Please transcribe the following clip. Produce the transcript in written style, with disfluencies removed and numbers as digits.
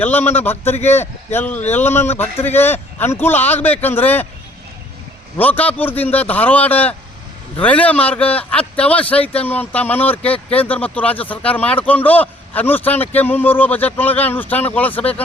ಎಲ್ಲಮ್ಮನ ಭಕ್ತರಿಗೆ ಅನುಕೂಲ ಆಗಬೇಕಂದ್ರೆ ಲೋಕಾಪುರದಿಂದ ಧಾರವಾಡ ರೈಲ್ವೆ ಮಾರ್ಗ ಅತ್ಯವಶ್ಯ ಐತೆ ಅನ್ನುವಂಥ ಮನವರಿಕೆ ಕೇಂದ್ರ ಮತ್ತು ರಾಜ್ಯ ಸರ್ಕಾರ ಮಾಡಿಕೊಂಡು ಅನುಷ್ಠಾನಕ್ಕೆ ಮುಂಬರುವ ಬಜೆಟ್ನೊಳಗೆ ಅನುಷ್ಠಾನಗೊಳಿಸಬೇಕು.